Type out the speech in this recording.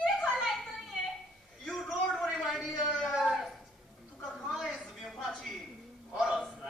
कितें चल्लां हितून हें? You don't worry, my dear. तुका कांयच भिवपाची गरज ना.